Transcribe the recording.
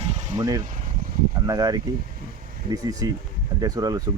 మునీర్ అన్నగారికి, డిసిసి అధ్యక్షురాలు.